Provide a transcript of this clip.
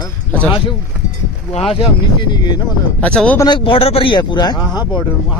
अच्छा। वहाँ से हम नीचे नहीं गए ना मतलब। अच्छा, वो बना बॉर्डर पर ही है पूरा है? हाँ हाँ, बॉर्डर।